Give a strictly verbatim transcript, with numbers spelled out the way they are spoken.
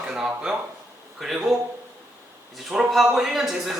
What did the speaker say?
나왔고요. 그리고 이제 졸업하고 일 년 재수해서.